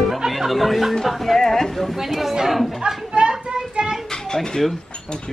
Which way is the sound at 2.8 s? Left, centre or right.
Right.